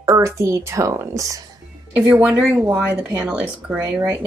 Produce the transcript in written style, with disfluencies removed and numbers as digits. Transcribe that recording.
earthy tones. If you're wondering why the panel is gray right